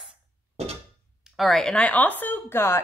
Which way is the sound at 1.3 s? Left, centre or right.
Centre.